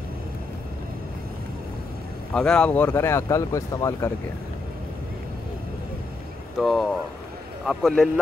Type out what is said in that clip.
अगर आप गौर करें अकल को इस्तेमाल करके तो आपको लिल्लाह।